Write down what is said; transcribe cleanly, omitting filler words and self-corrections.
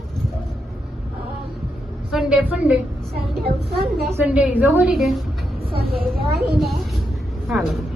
Sunday funday. Sunday Sunday. Sunday is a holiday. Sunday is holiday. Hello.